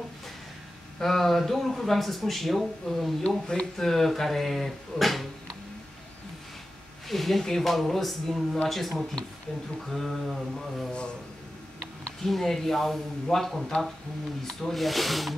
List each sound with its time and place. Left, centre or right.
0.9 s speech: centre
3.3 s speech: centre
3.7 s speech: centre
7.1 s speech: centre
9.8 s a sound: centre
12.2 s speech: centre